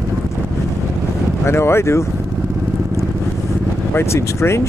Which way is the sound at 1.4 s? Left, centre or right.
Left.